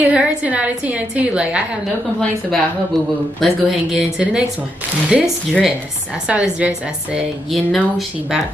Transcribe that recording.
Give her a 10 out of 10 too. Like, I have no complaints about her boo-boo. Let's go ahead and get into the next one. This dress, I saw this dress, I said, you know she about